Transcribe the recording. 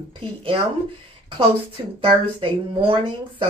p.m., close to Thursday morning. So